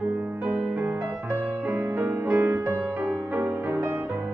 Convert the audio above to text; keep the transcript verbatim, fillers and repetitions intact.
(no speech)